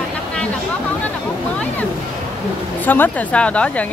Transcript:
Năm nay là có món đó là món mới đó. Sao mít là sao đó giờ?